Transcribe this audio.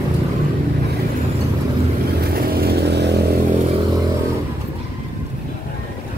(no speech)